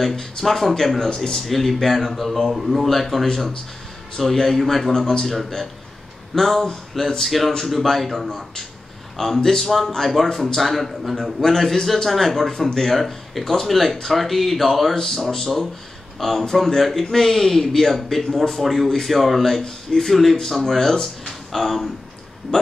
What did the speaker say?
Like smartphone cameras, it's really bad on the low light conditions. So yeah, you might want to consider that. Now let's get on, should you buy it or not? This one I bought it from China. When I visited China, I bought it from there. It cost me like $30 or so. From there, it may be a bit more for you if you live somewhere else. But